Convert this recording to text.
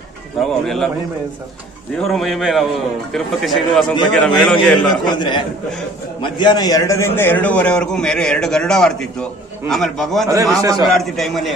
ನಾವು ಅವರೆಲ್ಲ ದೇವರ ಮಹಿಮೆ, ನಾವು ತಿರುಪತಿ ಶ್ರೀನಿವಾಸನ ಬಗ್ಗೆ ನಾವು ಹೇಳೋಂಗೆ ಇಲ್ಲ. ಅಂದ್ರೆ ಮಧ್ಯಾಹ್ನ 2ರಿಂದ 2:30ವರೆಗೂ ಮೇರೆ 2 ಗರುಡ ಆರ್ತಿತ್ತು. ಆಮೇಲೆ ಭಗವಂತ ಮಹಾಮಂಗಳಾರತಿ ಟೈಮಲ್ಲಿ.